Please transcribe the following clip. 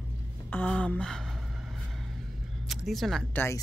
These are not dice.